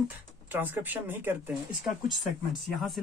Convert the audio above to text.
Transcription नहीं करते हैं, इसका कुछ सेगमेंट्स यहां से।